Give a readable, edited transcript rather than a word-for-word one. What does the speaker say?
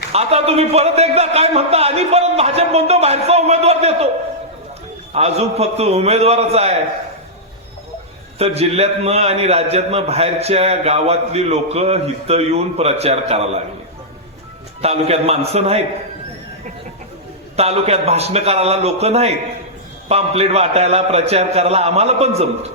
आता तुम्ही परत एकदा काय म्हणता आणि परत भाजप म्हणतो बाहेरचा उमेदवार देतो. अजून फक्त उमेदवारच आहे, तर जिल्ह्यातनं आणि राज्यातनं बाहेरच्या गावातली लोक हिथं येऊन प्रचार करायला लागले. तालुक्यात माणसं नाहीत, तालुक्यात भाषण करायला लोक नाहीत, पाम्पलेट वाटायला, प्रचार करायला आम्हाला पण जमतो.